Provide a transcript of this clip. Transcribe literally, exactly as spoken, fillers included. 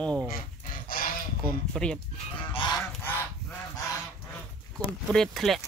អូកូនព្រាបកូនព្រាបធ្លាក់។